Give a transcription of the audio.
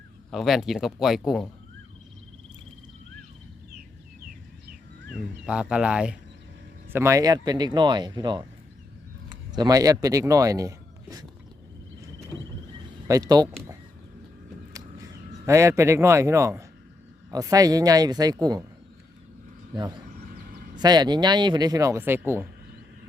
ผักแว่นกินกับก้อยกุ้ง ปลากระลาย สมัยแอดเป็นเด็กน้อยพี่น้อง สมัยแอดเป็นเด็กน้อยนี่ ไปตก ไอแอดเป็นเด็กน้อยพี่น้อง เอาไส้ใหญ่ๆไปใส่กุ้ง นะ ไส้อันใหญ่ๆพี่น้องไปใส่กุ้ง